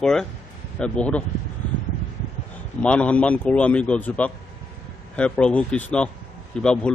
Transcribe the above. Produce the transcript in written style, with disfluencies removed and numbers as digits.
কৰে। বহুত মান সন্মান কৰোঁ আমি গছজোপাক। হে প্ৰভু কৃষ্ণ, কিবা ভুল।